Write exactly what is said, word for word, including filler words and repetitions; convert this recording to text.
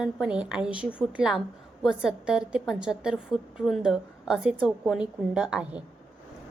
साधारणपणे ऐंशी फूट लांब व सत्तर ते पंच्याहत्तर फूट रुंद असे चौकोनी कुंड आहे.